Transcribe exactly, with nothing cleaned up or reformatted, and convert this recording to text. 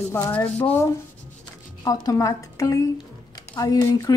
Reliable automatically. Are you increase?